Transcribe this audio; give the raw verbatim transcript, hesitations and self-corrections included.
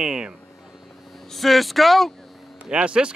Cisco? Yeah, Cisco.